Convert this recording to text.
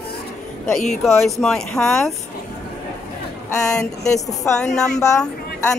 That you guys might have. And there's the phone number and